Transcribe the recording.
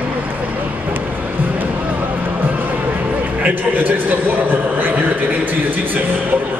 Enjoy the taste of Whataburger right here at the AT&T Center. Whataburger.